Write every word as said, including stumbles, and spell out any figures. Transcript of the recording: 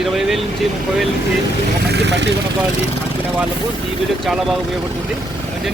ఇరవై వేల నుంచి ముప్పై వేల నుంచి ఒక మంచి బండి కొనుక్కోవాలి అనుకునే వాళ్ళకు ఈ వీడియో చాలా బాగా ఉపయోగపడుతుంది. వెంటనే.